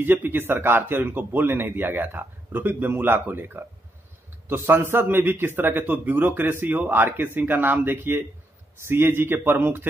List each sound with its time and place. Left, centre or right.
0.0 s a man's voice: right